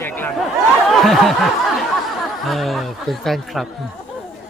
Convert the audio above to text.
เออเป็นแฟนคลับ